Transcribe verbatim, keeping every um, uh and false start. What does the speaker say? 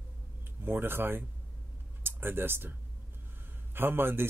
Mordechai and Esther. Haman, they